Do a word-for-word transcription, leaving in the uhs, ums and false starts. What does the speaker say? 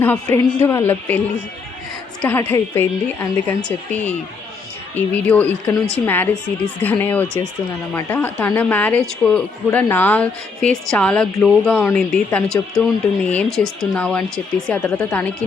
నా ఫ్రెండ్ వాళ్ళ పెళ్ళి స్టార్ట్ అయిపోయింది. అందుకని చెప్పి ఈ వీడియో ఇక్కడ నుంచి మ్యారేజ్ సిరీస్గానే వచ్చేస్తుంది అనమాట. తన మ్యారేజ్ కూడా నా ఫేస్ చాలా గ్లోగా ఉండింది. తను చెప్తూ ఉంటుంది ఏం చేస్తున్నావు అని చెప్పేసి. ఆ తర్వాత తనకి.